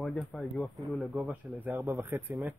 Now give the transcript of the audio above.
מאוד יפה, הגיעו אפילו לגובה של איזה 4.5 מטר.